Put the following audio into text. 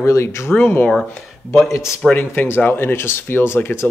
Really drew more, but it's spreading things out and it just feels like it's a